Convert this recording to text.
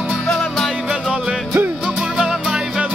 বেলা নাই বেজলে, দুপুর বেলা নাই।